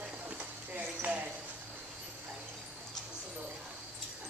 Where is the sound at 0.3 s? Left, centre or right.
Right.